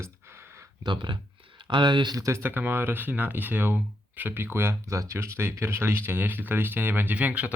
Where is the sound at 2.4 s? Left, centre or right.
Right.